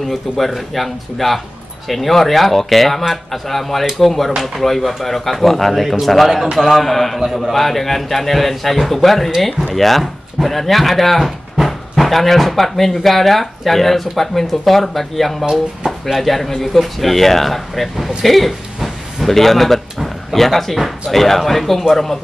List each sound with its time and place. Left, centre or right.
0.1 s a man's voice: centre
6.7 s speech: centre
15.4 s speech: centre
16.2 s speech: centre